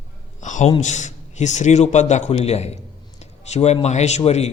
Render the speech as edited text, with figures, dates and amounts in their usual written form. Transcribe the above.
हंस ही स्त्रीरूपात दाखवलेली आहे. शिवाय माहेश्वरी.